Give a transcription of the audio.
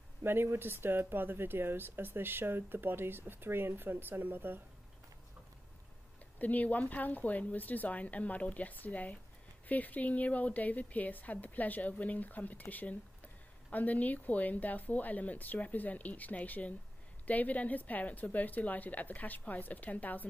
Many were disturbed by the videos as they showed the bodies of three infants and a mother. The new £1 coin was designed and modelled yesterday. 15-year-old David Pearce had the pleasure of winning the competition. On the new coin there are four elements to represent each nation. David and his parents were both delighted at the cash prize of £10,000.